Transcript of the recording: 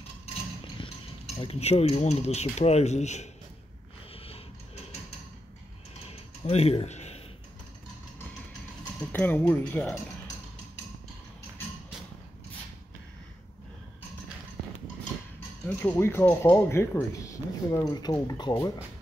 I can show you one of the surprises right here. What kind of wood is that? That's what we call hog hickory. That's what I was told to call it.